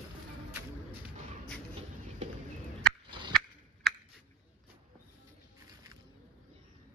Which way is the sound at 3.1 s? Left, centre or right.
Centre.